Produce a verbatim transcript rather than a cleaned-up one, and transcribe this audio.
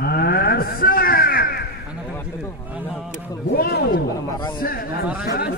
Wow.